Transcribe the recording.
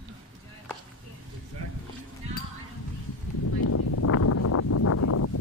Exactly. Now I don't think my.